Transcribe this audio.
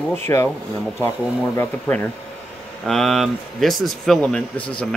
We'll show, and then we'll talk a little more about the printer. This is filament. This is a